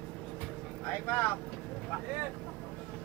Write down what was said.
Baik, Pak.